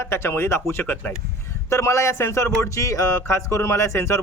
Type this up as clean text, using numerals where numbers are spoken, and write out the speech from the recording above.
त्याच्यामध्ये दाखवू शकत नाही. तर मला या सेन्सॉर बोर्डची, खास करून मला या सेन्सॉर